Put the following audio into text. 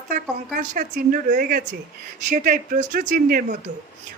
কঙ্কালসার চিহ্ন রয়ে গেছে, সেটাই প্রশ্নচিহ্নের মতো।